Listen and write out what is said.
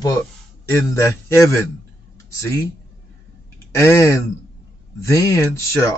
In the heaven. See? And then shall